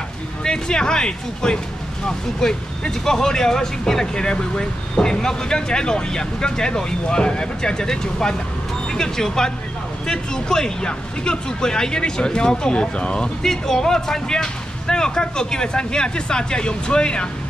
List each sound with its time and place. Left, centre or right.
0.4 s speech: centre
13.4 s speech: centre